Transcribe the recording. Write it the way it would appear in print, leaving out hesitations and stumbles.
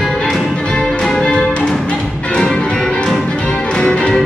(no speech)